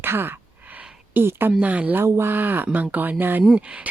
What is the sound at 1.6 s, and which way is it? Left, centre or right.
Speech, right.